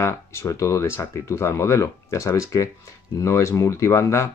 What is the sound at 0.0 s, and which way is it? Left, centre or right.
Speech, left.